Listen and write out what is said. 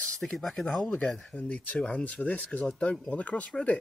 Stick it back in the hole again. I need two hands for this because I don't want to cross-thread it.